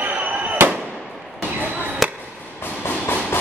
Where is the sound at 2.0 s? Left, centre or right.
Centre.